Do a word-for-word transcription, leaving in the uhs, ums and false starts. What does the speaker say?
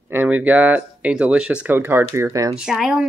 And we've got a delicious code card for your fans. Should I open